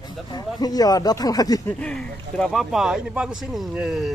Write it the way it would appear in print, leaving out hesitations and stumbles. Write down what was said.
Iya, datang lagi. Tidak apa-apa, ini bagus ini.